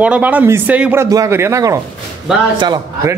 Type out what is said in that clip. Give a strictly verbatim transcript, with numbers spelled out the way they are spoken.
ବଡ଼ ବାଣ ମିଶେଇକି ପୁରା ଧୂଆଁ କରିବା ନା କ'ଣ? ଚାଲ।